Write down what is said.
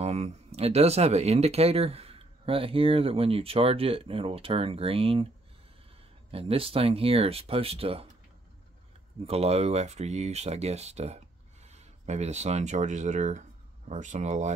It does have an indicator right here that when you charge it, it'll turn green. And this thing here is supposed to glow after use, I guess, maybe the sun charges it or some of the light.